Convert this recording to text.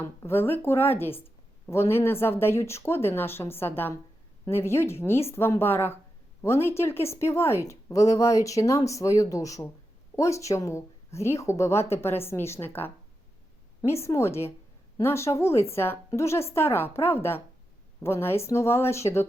Велику радість. Вони не завдають шкоди нашим садам, не в'ють гнізд в амбарах. Вони тільки співають, виливаючи нам свою душу. Ось чому гріх убивати пересмішника. Міс Моді, наша вулиця дуже стара, правда? Вона існувала ще до